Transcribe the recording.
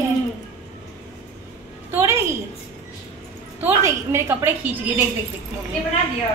तोड़ेगी, तोड़ देगी, मेरे कपड़े खींच रही है। देख देख देख, ये बना दिया।